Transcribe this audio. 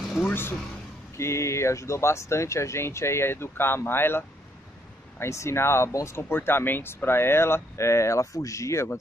Curso que ajudou bastante a gente aí a educar a Mayla, a ensinar bons comportamentos para ela. Ela fugia.